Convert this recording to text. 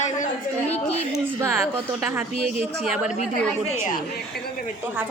তুমি কি বুঝবা কতটা হাঁপিয়ে গেছি, আবার ভিডিও করছি। তো।